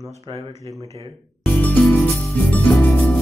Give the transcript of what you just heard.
Private Limited.